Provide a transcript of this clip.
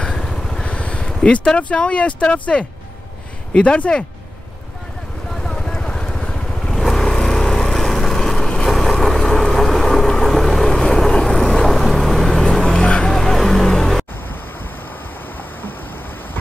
इस तरफ से आऊँ या इस तरफ से? इधर से?